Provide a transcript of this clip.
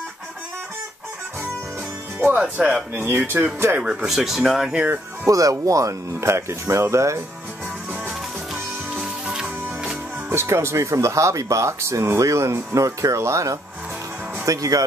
What's happening, YouTube? DayRipper69 here with a one package mail day. This comes to me from the Hobby Box in Leland, North Carolina. I think you guys